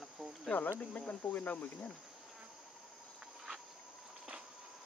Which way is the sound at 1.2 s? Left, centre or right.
Left.